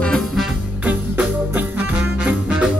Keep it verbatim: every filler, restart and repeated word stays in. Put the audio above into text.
(no speech)